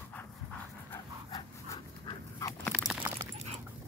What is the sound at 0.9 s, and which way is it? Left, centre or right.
Dog, centre.